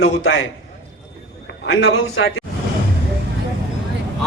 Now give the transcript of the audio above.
होत आहे. अण्णाभाऊ साठे.